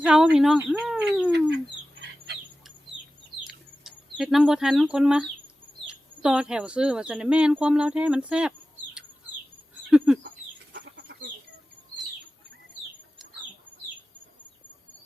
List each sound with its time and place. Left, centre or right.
0.0 s speech: centre
3.4 s bird: centre
5.9 s speech: centre
10.2 s chicken: right